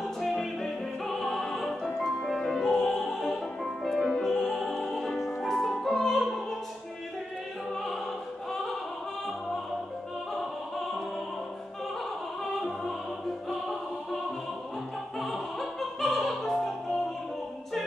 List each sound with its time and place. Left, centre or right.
0.2 s music: centre
15.1 s opera: centre